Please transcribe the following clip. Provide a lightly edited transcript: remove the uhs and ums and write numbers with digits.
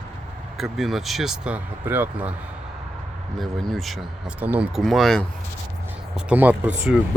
Кабіна чиста, опрятна, не вонюча. Автономку має. Автомат працює.